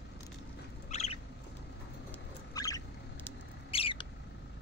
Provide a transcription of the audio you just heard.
(no speech)